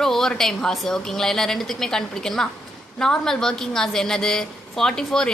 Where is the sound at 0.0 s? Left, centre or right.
Centre.